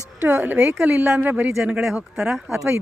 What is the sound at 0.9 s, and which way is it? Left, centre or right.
Speech, right.